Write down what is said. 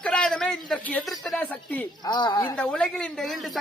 சக்கராயுதமே இதற்கு எதிர்த்ததா சக்தி. இந்த உலகில் இந்த இரண்டு.